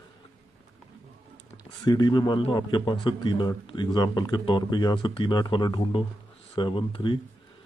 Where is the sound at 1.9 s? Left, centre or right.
Centre.